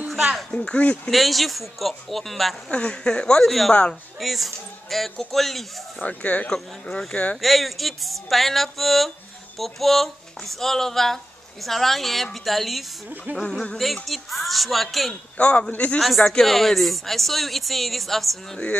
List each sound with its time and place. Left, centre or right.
0.1 s speech: centre
0.5 s speech: left
1.1 s speech: centre
2.7 s speech: centre
3.4 s speech: centre
5.9 s speech: left
6.5 s speech: centre
7.4 s speech: centre
14.0 s speech: centre
15.3 s a man's voice: left
16.0 s speech: centre